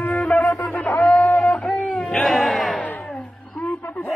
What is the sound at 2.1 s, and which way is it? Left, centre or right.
Crowd, centre.